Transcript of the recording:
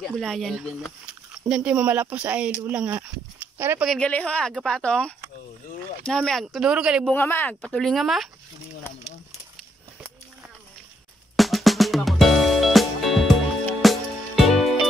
Gulayan. Diyan tayo mamalapos ay lula nga. Kare pagid gali ho ag patong. Oh, duro. Nami ag duro gali bunga ma ag patuloy nga ma.